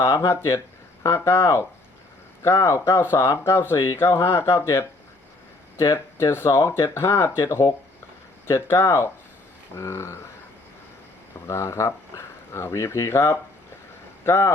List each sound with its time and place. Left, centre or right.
0.0 s speech: left
11.4 s speech: left